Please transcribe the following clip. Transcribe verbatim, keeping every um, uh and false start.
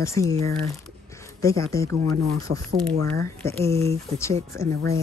Here, they got that going on for four. The eggs, the chicks, and the